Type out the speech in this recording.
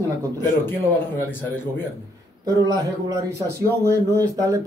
En la construcción. Pero ¿quién lo va a regularizar? El gobierno. Pero la regularización no es darle